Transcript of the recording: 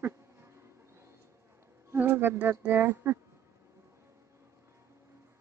Look at that there.